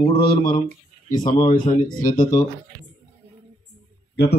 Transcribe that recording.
3 రోజులు మనం ఈ సమావేశాన్ని శ్రద్ధతో గత.